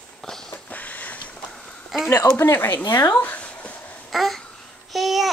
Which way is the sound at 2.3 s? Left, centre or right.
Left.